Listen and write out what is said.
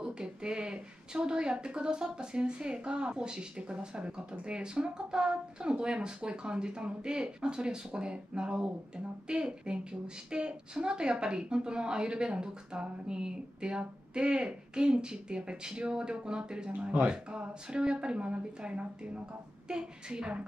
受けて、ちょうどやってくださった先生が講師してくださる方で、その方とのご縁もすごい感じたので、とりあえずそこで習おうってなって勉強して、その後やっぱり本当のアーユルヴェーダのドクターに出会って、現地ってやっぱり治療で行ってるじゃないですか、それをやっぱり学びたいなっていうのがあって、スリランカ。